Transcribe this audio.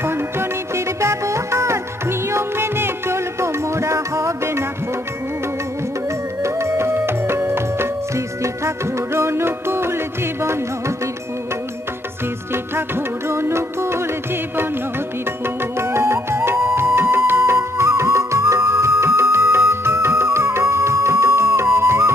পঞ্চনীতির ব্যবহার নিয়ম মেনে চলবো মোরা, হবে না কভু। শ্রী শ্রী ঠাকুর অনুকূল জীবন নদীর কূল, শ্রী শ্রী ঠাকুর অনুকূল জীবন নদীর কূল।